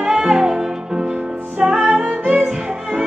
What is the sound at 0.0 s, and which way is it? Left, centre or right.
Music, centre.